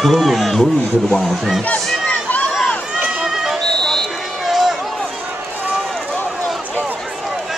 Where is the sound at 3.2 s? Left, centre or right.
Centre.